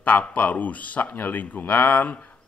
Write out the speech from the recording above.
Betapa rusaknya lingkungan.